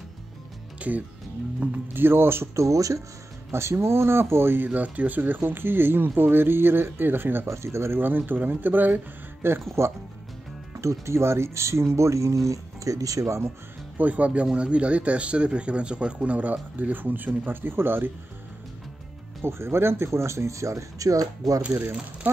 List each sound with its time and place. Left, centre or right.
0.7 s a man's voice: right
2.0 s speech: right
3.5 s speech: right
4.6 s speech: right
7.4 s speech: right
8.0 s speech: right
13.9 s a man's voice: right
19.4 s speech: right
21.5 s a man's voice: right